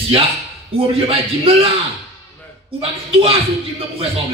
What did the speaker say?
Ou obligé de dire là. Ou pas droit sur dîme pour faire ça.